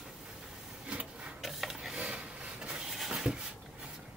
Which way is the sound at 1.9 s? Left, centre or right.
Centre.